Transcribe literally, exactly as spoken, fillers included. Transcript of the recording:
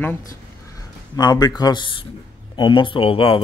Now, because almost all the other